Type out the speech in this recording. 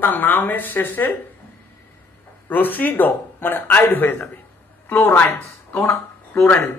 তার নামের শেষে রসি ড মানে আইড হয়ে যাবে, ক্লোরাইড, তখন ক্লোরাইড।